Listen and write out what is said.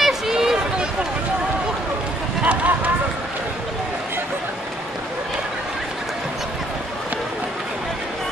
Ježiš!